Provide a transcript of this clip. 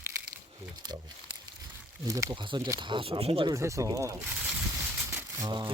이게 또 가서 이제 다 손질을 해서.